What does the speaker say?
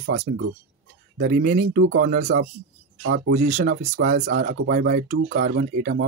phosphine group. The remaining two corners of or position of squares are occupied by two carbon atom of.